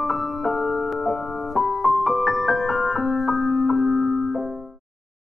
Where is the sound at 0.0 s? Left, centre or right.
Centre.